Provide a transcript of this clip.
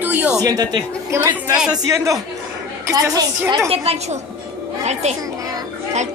Tuyo. Siéntate. ¿Qué estás haciendo? ¿Qué estás haciendo? Salte, Pancho. Salte. Salte.